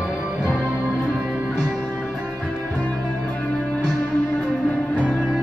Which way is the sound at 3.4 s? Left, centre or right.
Left.